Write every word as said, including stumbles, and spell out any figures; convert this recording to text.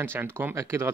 كانت عندكم أكيد.